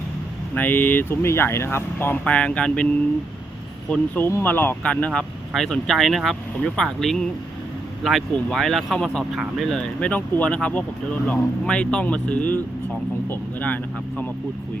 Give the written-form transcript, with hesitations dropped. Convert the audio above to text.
ในซุ้มใหญ่ๆนะครับปลอมแปลงกันเป็น คนซุ้มมาหลอกกันนะครับ ใครสนใจนะครับ ผมจะฝากลิงก์ ไลน์กลุ่มไว้แล้วเข้ามาสอบถามได้เลย ไม่ต้องกลัวนะครับ ว่าผมจะโดนหลอกไม่ต้องมาซื้อของของผมก็ได้นะครับ เข้ามาพูดคุย